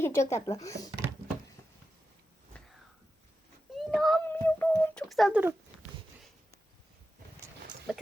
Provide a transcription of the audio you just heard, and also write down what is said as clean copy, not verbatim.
Çok tatlı. İnanmıyorum. Çok güzel durum. Bakın.